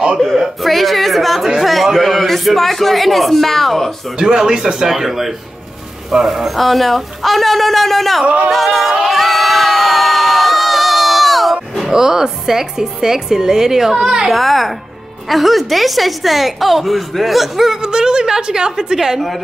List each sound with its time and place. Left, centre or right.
0.4 s a woman's voice: centre
1.6 s a sound: centre
4.2 s a woman's voice: centre
9.0 s crowd: centre
11.9 s speech: centre
14.3 s a woman's voice: centre
17.8 s speech: centre